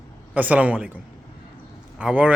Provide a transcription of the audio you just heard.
আসসালামু আলাইকুম। আবারও।